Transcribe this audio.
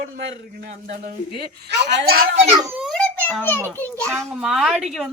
மாதிரி இருக்குன்னு அந்த அளவுக்கு. அதனால ஆமா, நாங்க மாடிக்கு வந்து.